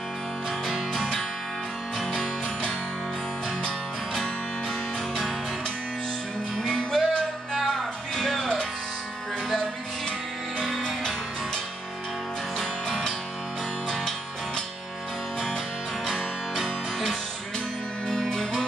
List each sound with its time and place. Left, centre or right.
3.6 s music: centre
6.7 s music: centre
10.8 s music: centre
16.1 s music: centre